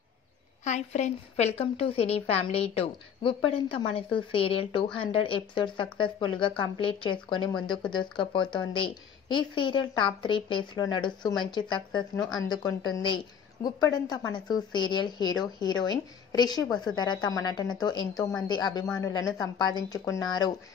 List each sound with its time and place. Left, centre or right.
0.7 s a woman's voice: left